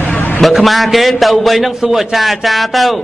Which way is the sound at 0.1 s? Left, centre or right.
Left.